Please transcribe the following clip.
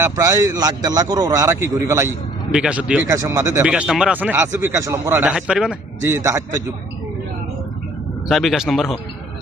প্রায় লাখ 1.5 লাখর উঅরে আঁরা কি গরি ফেলাই। বিকাশত দিয়ো। বিকাশর মাঝে দে। বিকাশ নম্বর আছে না? আছে, বিকাশ নম্বর আছে। দেহাইত ফারিবা না? জি, দেহাইত ফারিব। চাই বিকাশ নম্বর হঅ।